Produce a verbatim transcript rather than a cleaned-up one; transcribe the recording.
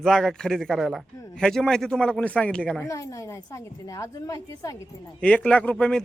जागा खरेदी करायला, ह्याची माहिती तुम्हाला कोणी सांगितली का नाही? नाही नाही नाही सांगितली नाही अजून, माहिती सांगितली नाही. एक लाख रुपये मी.